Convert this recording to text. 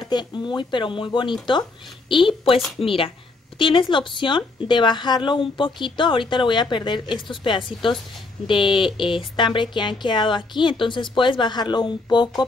Muy pero muy bonito. Y pues mira, tienes la opción de bajarlo un poquito. Ahorita lo voy a perder estos pedacitos de estambre que han quedado aquí. Entonces puedes bajarlo un poco.